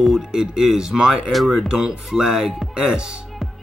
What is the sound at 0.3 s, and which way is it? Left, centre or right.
Speech, centre.